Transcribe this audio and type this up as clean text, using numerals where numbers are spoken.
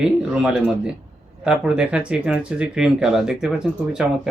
রুমালের মধ্যে। তারপরে দেখাচ্ছি এখানে হচ্ছে যে ক্রিম কালার, দেখতে পাচ্ছেন খুবই চমৎকার।